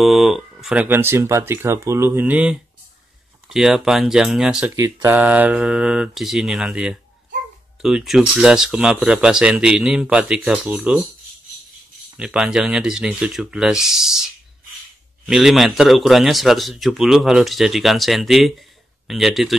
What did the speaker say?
Frekuensi 430 ini dia panjangnya sekitar di sini nanti ya, 17, berapa senti. Ini 430. Ini panjangnya di sini 17 mm, ukurannya 170, kalau dijadikan senti menjadi